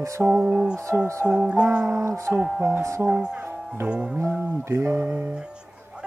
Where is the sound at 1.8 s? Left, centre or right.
Right.